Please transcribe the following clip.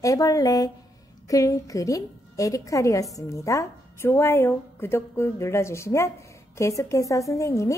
애벌레. 글, 그림 에리카리였습니다. 좋아요, 구독 꾹 눌러주시면 계속해서 선생님이